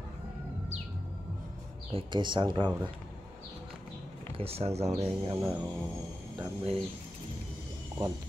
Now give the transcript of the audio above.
Đây cây xăng dầu đây. Cây xăng dầu đây, anh em nào đam mê quan.